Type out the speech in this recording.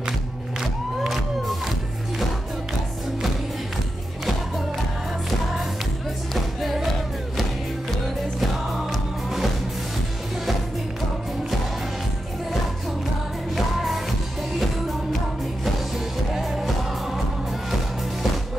You got the best of me, you have the last laugh, but you think that everything good is gone. If you left me broken down, think that I'd come running back. Baby, you don't know me 'cause you're dead wrong.